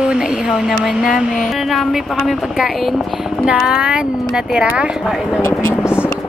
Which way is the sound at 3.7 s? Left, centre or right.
Centre.